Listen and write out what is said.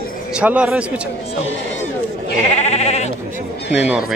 شحال الرئيس بتشحال؟ 42.